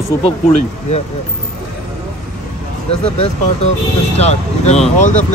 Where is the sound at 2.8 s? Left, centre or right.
Centre.